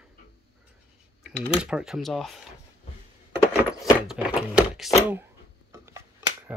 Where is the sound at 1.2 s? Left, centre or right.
Centre.